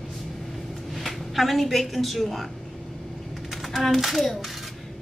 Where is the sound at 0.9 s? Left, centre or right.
Centre.